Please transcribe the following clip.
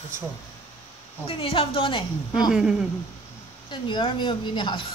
不错。跟你差不多呢。哦，这女儿没有比你好。